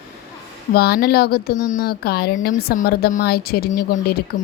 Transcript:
വാനലോകത്തുനിന്ന് കാരുണ്യം സമൃദ്ധമായി ചൊരിഞ്ഞുകൊണ്ടിരിക്കും.